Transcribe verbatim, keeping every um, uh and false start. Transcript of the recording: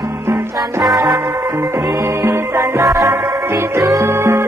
Sana, di sana, di.